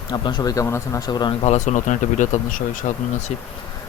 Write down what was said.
আপনারা সবাই কেমন আছেন? আশা করি অনেক ভালো আছেন। নতুন একটা ভিডিওতে আপনার সবাই স্বাগত জানাচ্ছি।